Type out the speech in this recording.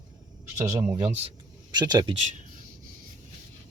szczerze mówiąc, przyczepić.